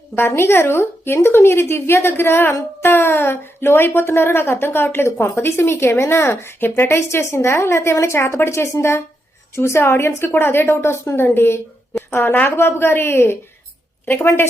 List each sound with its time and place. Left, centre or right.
0.2 s a woman's voice: left